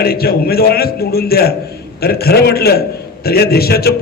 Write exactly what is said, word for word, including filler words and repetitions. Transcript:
आघाडीच्या उमेदवारांनाच निवडून द्या, कारण खरं म्हटलं तर या देशाचं.